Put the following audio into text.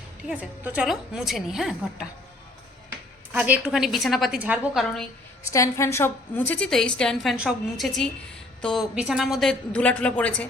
ঠিক আছে, তো চলো মুছে নিই হ্যাঁ ঘরটা। আগে একটুখানি বিছানাপাতি ঝাড়বো, কারণ ওই স্ট্যান্ড ফ্যান সব মুছেছি, তো এই স্ট্যান্ড ফ্যান সব মুছেছি, তো বিছানার মধ্যে ধুলা টুলা পড়েছে।